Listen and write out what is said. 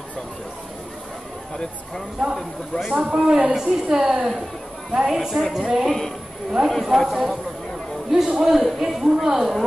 But it's come in the Så prøver jeg det sidste. Der er et sæt tilbage. Rigtig flot sæt. Lyserød 100.